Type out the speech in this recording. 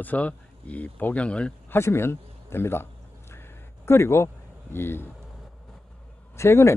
이 복용을 하시면 됩니다. 그리고 이 최근에.